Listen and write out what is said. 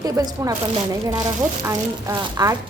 Tablespoon आपण धणे घेणार आहोत आणि 8.